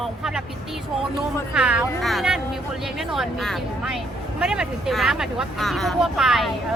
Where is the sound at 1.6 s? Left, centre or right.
Centre.